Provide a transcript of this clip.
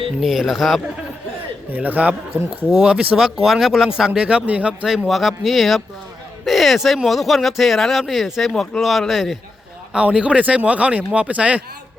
นี่แหละครับ นี่แหละครับ คุณครูวิศวกรครับกำลังสั่งเด็กครับนี่ครับใส่หมวกครับนี่ครับ นี่ใส่หมวกทุกคนครับเท่นะครับนี่ใส่หมวกรอเลยนี่เอานี่ก็ไม่ได้ใส่หมวกเขานี่หมวกไปใส่